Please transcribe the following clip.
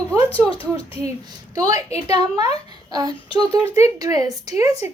শুভ চতুর্থী। তো এটা আমার চতুর্থীর ড্রেস, ঠিক আছে?